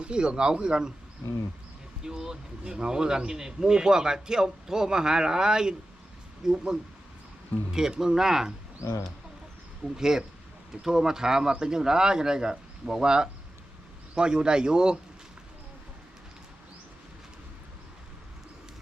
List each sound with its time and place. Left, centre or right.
0.0 s speech: right
2.0 s speech: centre
9.9 s speech: centre